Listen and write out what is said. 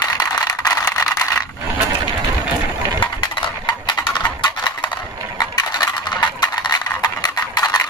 (no speech)